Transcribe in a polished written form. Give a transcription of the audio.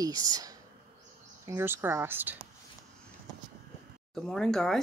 Peace. Fingers crossed. Good morning, guys.